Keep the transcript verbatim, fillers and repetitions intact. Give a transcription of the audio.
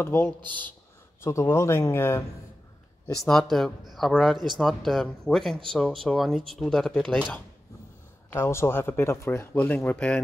Volts, so the welding uh, is not uh, apparatus is not um, working, so so I need to do that a bit later. I also have a bit of re welding repair.